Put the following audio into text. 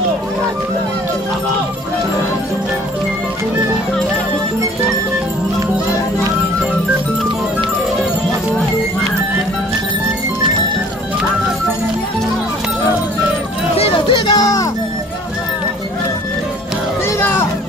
¡Siga, siga! ¡Siga!